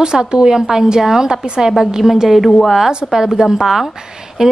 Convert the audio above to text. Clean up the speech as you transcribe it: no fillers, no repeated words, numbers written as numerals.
Satu yang panjang, tapi saya bagi menjadi dua supaya lebih gampang. Ini.